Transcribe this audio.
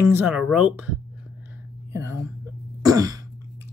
Things on a rope, you know.